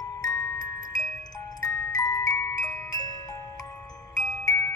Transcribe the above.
(no speech)